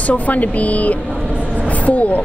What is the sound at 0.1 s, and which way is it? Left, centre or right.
A woman's voice, left.